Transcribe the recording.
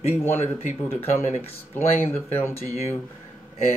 be one of the people to come and explain the film to you.